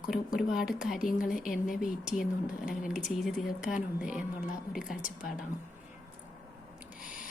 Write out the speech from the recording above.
ഒരുപാട് കാര്യങ്ങൾ എന്നെ വെയിറ്റ് ചെയ്യുന്നുണ്ട്, അല്ലെങ്കിൽ എനിക്ക് ചെയ്ത് തീർക്കാനുണ്ട് എന്നുള്ള ഒരു കാഴ്ചപ്പാടാണ്.